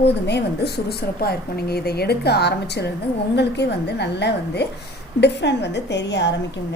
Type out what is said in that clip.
எப்போதுமே வந்து சுறுசுறுப்பாக இருக்கும். நீங்கள் இதை எடுக்க ஆரம்பிச்சிருந்து உங்களுக்கே வந்து நல்லா வந்து டிஃப்ரெண்ட் வந்து தெரிய ஆரம்பிக்குங்க.